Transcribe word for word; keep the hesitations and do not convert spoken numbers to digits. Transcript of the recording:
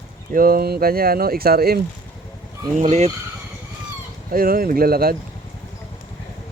Yung kanya ano, X R M. Yung maliit. Ayun oh, yung naglalakad.